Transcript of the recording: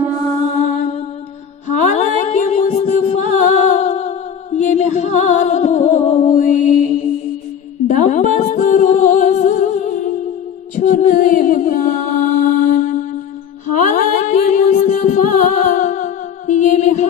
حالانکہ مصطفیٰ ییٚمہِ حال بووُے، دم بستہٕ روزُن چھُنہٕ اِمکان۔ حالانکہ مصطفیٰ ییٚمہِ۔